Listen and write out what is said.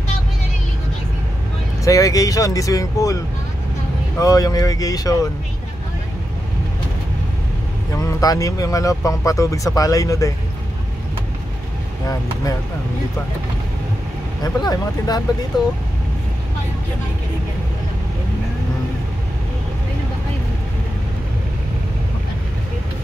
Sa irrigation, di swimming pool. Oh, yung irrigation. Yung tanim, yung ano, pangpatubig sa palay no de. Yan, hindi na yata, hindi pa. Ayun pala, yung mga tindahan pa dito, oh.